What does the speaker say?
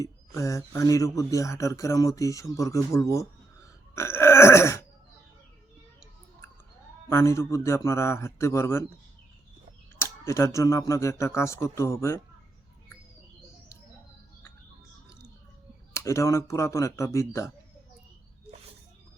পানির উপর দিয়ে হাঁটার কেরামতি সম্পর্কে বলবো। পানির উপর দিয়ে আপনারা হাঁটতে পারবেন। এটার জন্য আপনাকে একটা কাজ করতে হবে। এটা অনেক পুরাতন একটা বিদ্যা।